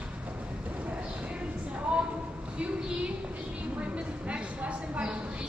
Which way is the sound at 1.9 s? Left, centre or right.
Right.